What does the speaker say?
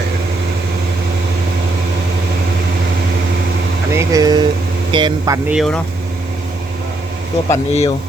อันนี้คือแกนปั่นเอวเนาะ ตัวปั่นเอว